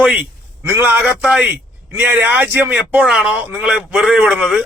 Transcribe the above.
പോയി, നിങ്ങൾ അകത്തായി. ഇനി ആ രാജ്യം എപ്പോഴാണോ നിങ്ങളെ വെറുതെ വിടുന്നത്?